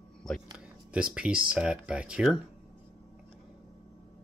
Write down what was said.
Like this piece sat back here.